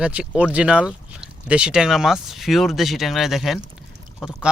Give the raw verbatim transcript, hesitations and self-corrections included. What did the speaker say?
দেখাচ্ছি অরিজিনাল দেশি ট্যাংরা মাছ, পিওর দেশি ট্যাংরায় দেখেন কত।